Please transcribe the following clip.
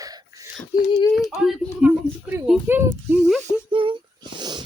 Ale kurwa to przykryło.